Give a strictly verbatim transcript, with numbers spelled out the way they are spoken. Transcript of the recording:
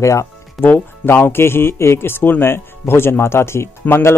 गया। वो गांव के ही एक स्कूल में भोजन माता थी। मंगल।